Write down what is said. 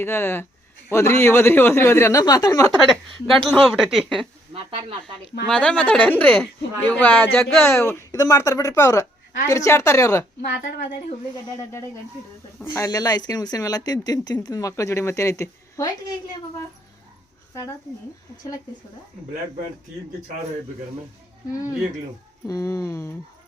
ಈಗ ಒದ್ರಿ ಒದ್ರಿ ಒದ್ರಿ ಒದ್ರಿ ಅನ್ನೋ ಮಾತಾಡಿ ಮಾತಾಡಿ ಗಂಟ್ಲು ಹೋಗ್ಬಿಟ್ಟೈತಿ. ಮಾತಾಡಿ ಮಾತಾಡೇನ್ರಿ ಇವ ಜಗ್ಗ ಇದು ಮಾಡ್ತಾರ ಬಿಡ್ರಿಪ್ಪ ಅವ್ರು, ಕಿರ್ಚಾಡ್ತಾರ್ರಿ ಅವ್ರು. ಮಾತಾಡಿ ಮಾತಾಡಿ ಹುಬ್ಳಿ ಗಡ್ಡಾಡಿ ಅಡ್ಡಾಡಿ ಗಂಟು ಹಿಡಿದು. ಅಲ್ಲೆಲ್ಲ ಐಸ್ ಕ್ರೀಮ್ ಗಿಸ್ಕ್ರೀಮ್ ಎಲ್ಲ ತಿಂದು ತಿಂದು ತಿಂದು ತಿಂದು ಮಕ್ಳ ಜೋಡಿ ಮತ್ತೇನೈತಿ. ವೈಟ್ ಗೈಗ್ಲೇ ಬಾಬಾ ಕಾಡಾತೀನಿ, अच्छा लगते थोड़ा. ब्लैक बैंड तीन के चार है घर में, एक लो। ಹ್ಞೂ.